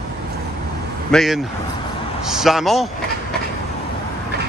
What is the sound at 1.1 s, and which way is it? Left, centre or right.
Speech, centre.